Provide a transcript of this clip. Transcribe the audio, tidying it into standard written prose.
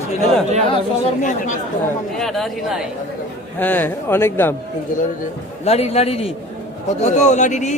তাই না? হ্যাঁ, অনেক দাম। লাড়ি লাড়ি কত লাড়ি?